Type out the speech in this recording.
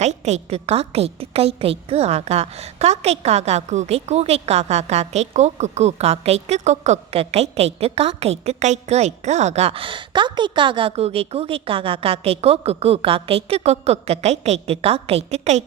கை கைக்கு காக்கைக்கு கை கைக்கு ஆகா. காக்கை காகா கூகை கூகை காகா காக்கை கோக்கு கூ காக்கைக்கு கொக்கொக்க கை கைக்கு காக்கைக்கு கைக்கு ஐக்கு ஆகா. காக்கை காகா கூகை கூகை காகா காக்கை கோக்கு கூ காக்கைக்கு கொக்கொக்க கை கைக்கு காக்கைக்கு கை.